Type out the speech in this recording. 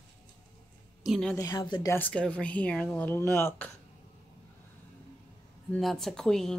You know, they have the desk over here, the little nook. And that's a queen.